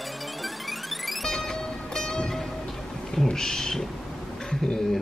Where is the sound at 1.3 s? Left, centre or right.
Centre.